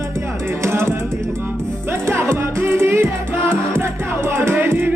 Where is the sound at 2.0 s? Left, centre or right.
Right.